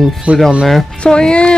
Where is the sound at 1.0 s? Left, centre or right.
Left.